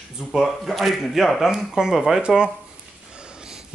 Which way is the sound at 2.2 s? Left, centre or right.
Right.